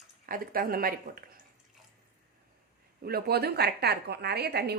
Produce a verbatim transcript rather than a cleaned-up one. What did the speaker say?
அதுக்கு தகுந்த மாதிரி போட்டுக்கலாம். இவ்வளோ போதும், கரெக்டாக இருக்கும். நிறைய தண்ணி.